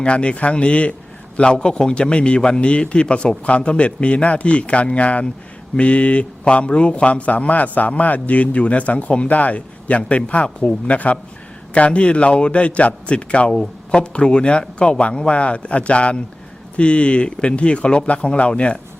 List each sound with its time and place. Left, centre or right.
0.0 s a man's voice: left